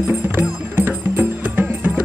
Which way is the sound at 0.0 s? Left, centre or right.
Right.